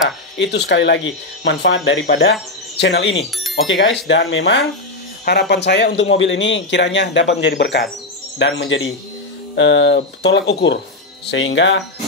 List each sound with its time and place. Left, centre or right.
0.4 s speech: left